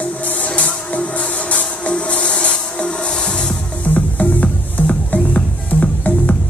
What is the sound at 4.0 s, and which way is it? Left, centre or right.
Music, left.